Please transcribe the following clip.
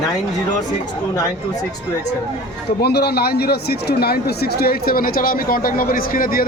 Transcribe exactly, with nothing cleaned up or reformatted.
Nine zero six two nine two six two eight seven. তো বন্ধুরা, nine zero six two nine two six two eight seven। এছাড়া আমি contact number স্ক্রিনে দিয়ে।